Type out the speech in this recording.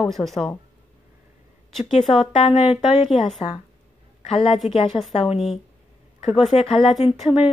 오소서. 주께서 땅을 떨게 하사 갈라지게 하셨사오니 그것에 갈라진 틈을